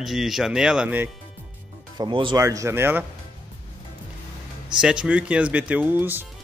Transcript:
De janela, né? O famoso ar de janela. 7.500 BTUs.